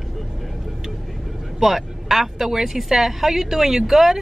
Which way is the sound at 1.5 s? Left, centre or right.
Centre.